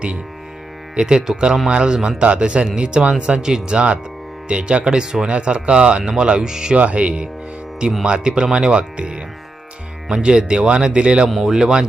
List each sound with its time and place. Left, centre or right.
0.9 s speech: centre
6.7 s speech: right
8.0 s speech: right
11.4 s speech: centre